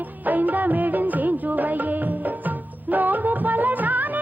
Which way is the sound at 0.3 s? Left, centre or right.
Right.